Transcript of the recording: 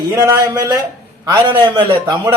ఈయన నా ఎమ్మెల్యే, ఆయన ఎమ్మెల్యే, తమ్ముడు.